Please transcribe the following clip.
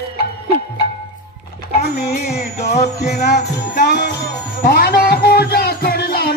আমি দক্ষিণা দাও। পূজা করিলাম।